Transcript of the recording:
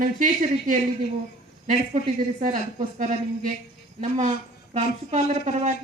ವಿಶೇಷ ರೀತಿಯಲ್ಲಿ ನೀವು ನಡೆಸ್ಕೊಟ್ಟಿದ್ದೀರಿ ಸರ್. ಅದಕ್ಕೋಸ್ಕರ ನಿಮಗೆ ನಮ್ಮ ಪ್ರಾಂಶುಪಾಲರ ಪರವಾಗಿ.